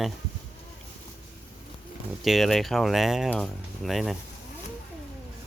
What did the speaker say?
เจออะไรเข้าแล้วอะไรนะ